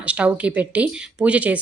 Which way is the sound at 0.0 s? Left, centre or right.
Centre.